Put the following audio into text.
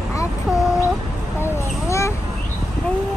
Aku pengennya.